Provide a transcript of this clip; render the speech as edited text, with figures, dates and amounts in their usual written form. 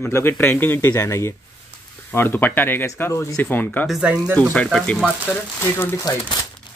मतलब कि trending design है ये। और दुपट्टा रहेगा इसका सिफोन का, डिजाइनर टू side पट्टी में, मात्र 325।